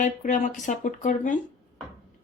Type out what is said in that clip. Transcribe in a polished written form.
করে আমাকে সাপোর্ট করবেন।